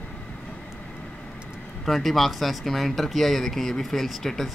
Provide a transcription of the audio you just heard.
20 marks हैं इसके, मैं इंटर किया, ये देखें ये भी फेल स्टेटस।